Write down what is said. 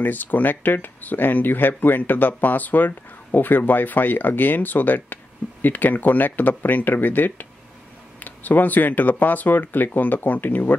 Is connected, and you have to enter the password of your Wi-Fi again so that it can connect the printer with it. So once you enter the password, click on the continue button.